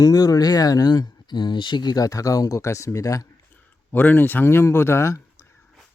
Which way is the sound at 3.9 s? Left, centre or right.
Left.